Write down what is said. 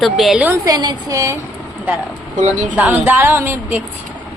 তো বেলুনস এনেছে, দাঁড়াও দাঁড়াও আমি দেখছি।